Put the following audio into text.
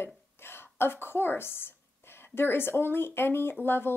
Of course, there is only any level.